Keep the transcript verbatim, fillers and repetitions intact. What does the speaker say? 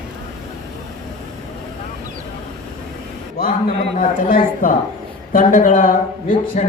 ವಾಹನವನ್ನ ಚಲಾಯಿಸ್ತಾ ತಂಡಗಳ ವೀಕ್ಷಣೆ.